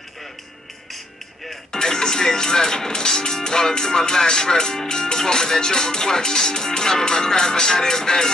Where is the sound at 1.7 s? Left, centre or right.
Centre.